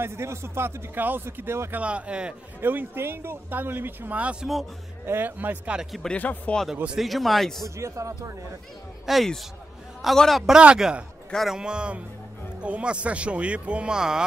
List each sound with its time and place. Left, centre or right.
0.0 s speech: right
1.8 s speech: centre
2.6 s speech: right
5.0 s speech: right
5.8 s speech: centre
6.0 s speech: left
7.0 s speech: centre
7.6 s a man's voice: right
9.0 s speech: centre
10.6 s speech: centre